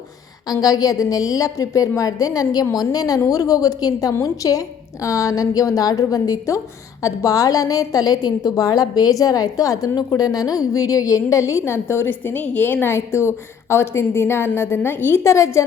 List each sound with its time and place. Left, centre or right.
0.4 s a woman's voice: left